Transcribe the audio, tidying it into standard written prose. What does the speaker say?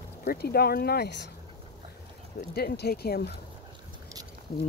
Pretty darn nice. It didn't take him